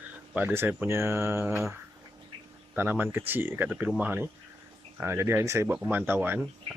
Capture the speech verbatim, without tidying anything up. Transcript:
Pada saya punya tanaman kecil kat tepi rumah ni. Ha, jadi hari ni saya buat pemantauan.